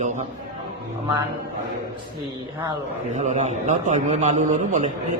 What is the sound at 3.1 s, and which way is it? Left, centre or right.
A man's voice, right.